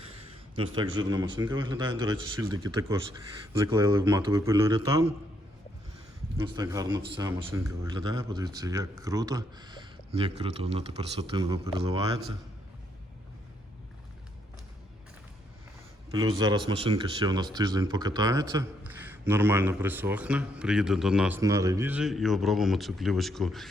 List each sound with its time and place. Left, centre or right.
0.5 s speech: centre
6.3 s speech: centre
16.6 s speech: right; by 23.6 s centre